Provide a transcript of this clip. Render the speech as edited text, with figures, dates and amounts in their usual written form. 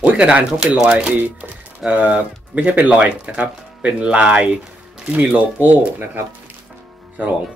โอ้ยกระดานเขาเป็นรอย ไม่ใช่เป็นรอยนะครับเป็นลายที่มีโลโก้นะครับ ฉลอง